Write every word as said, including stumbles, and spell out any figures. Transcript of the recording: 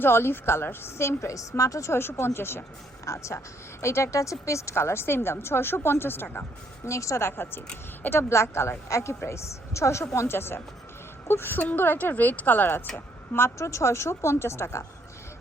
Olive colour, same price, মাত্র ছয়শো পঞ্চাশে। আচ্ছা, এটা একটা আছে paste colour, same দাম ছয়শো পঞ্চাশ টাকা। নেক্সটটা দেখাচ্ছি, এটা ব্ল্যাক কালার, একই প্রাইস ছয়শো পঞ্চাশে। খুব সুন্দর একটা রেড কালার আছে, মাত্র ছয়শো পঞ্চাশ টাকা।